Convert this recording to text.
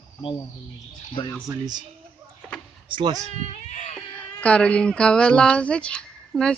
Мала вилазить. Да, я заліз. Слазь. Каролінка вилазить на.